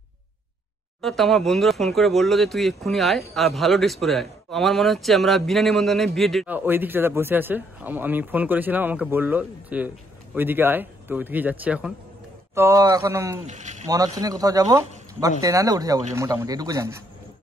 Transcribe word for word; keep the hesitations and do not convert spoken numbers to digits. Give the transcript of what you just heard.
হঠাৎ আমার বন্ধুরা ফোন করে বললো যে তুই এক্ষুনি আয় আর ভালো ড্রেস পরে আয়। আমার মনে হচ্ছে আমরা বিনা নিমন্ত্রণে বিয়ে ডেট ওই দিকটাতে বসে আছে। আমি ফোন করেছিলাম, আমাকে বললো যে ওইদিকে আয়, তো ওইদিকেই যাচ্ছি এখন। তো এখন মনে হচ্ছে না কোথাও যাবো, বাট ট্রেন আলে উঠে যাবো মোটামুটি, এটুকু জানি।